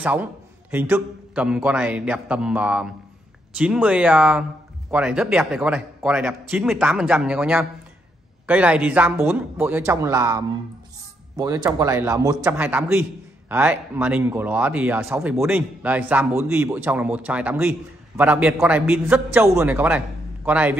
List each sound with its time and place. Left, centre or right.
0.0 s a man's voice: centre